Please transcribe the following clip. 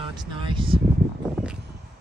It's nice.